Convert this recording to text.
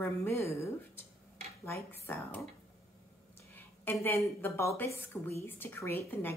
Removed like so. And then the bulb is squeezed to create the